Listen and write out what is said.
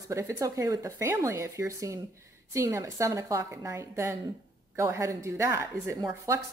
But if it's okay with the family, if you're seeing them at 7 o'clock at night, then go ahead and do that. Is it more flexible?